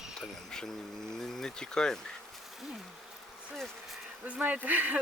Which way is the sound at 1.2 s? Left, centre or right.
Centre.